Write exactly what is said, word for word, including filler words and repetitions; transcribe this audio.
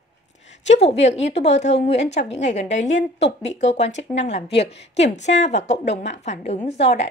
Trước vụ việc, YouTuber Thơ Nguyễn trong những ngày gần đây liên tục bị cơ quan chức năng làm việc, kiểm tra và cộng đồng mạng phản ứng do đã.